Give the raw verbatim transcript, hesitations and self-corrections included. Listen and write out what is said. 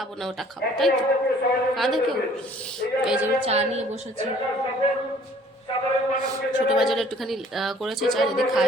খাবো না, ওটা খাবো, তাই তো? কাঁদে কেউ? এই যে আমি চা নিয়ে বসেছি, ছোটো বাজারে একটুখানি করেছি চা, যদি খাই।